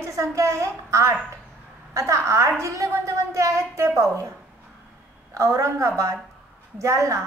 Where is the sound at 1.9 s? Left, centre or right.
Right.